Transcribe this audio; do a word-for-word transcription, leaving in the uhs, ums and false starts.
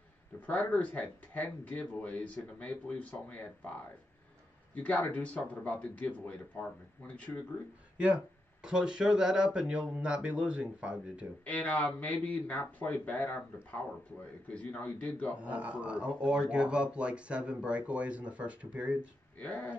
The Predators had ten giveaways, and the Maple Leafs only had five. You gotta do something about the giveaway department. Wouldn't you agree? Yeah. Close, shore that up, and you'll not be losing five to two. And, uh, maybe not play bad on the power play, 'cause, you know, you did go oh for Uh, or give one. up like seven breakaways in the first two periods. Yeah.